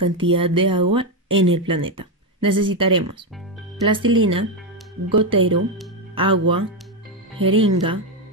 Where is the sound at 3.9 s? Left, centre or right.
Centre.